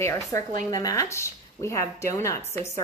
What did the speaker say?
They are circling the match. We have donuts, so